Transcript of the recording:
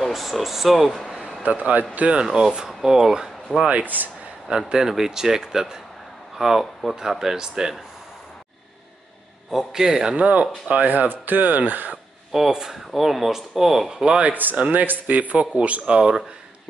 Also so that I turn off all lights and then we check that what happens then. Okay, and now I have turned off almost all lights, and next we focus our